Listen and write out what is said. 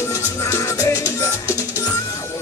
My baby.